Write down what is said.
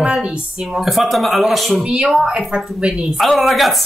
Malissimo. È fatta male. Allora il mio è fatto benissimo. Allora ragazzi,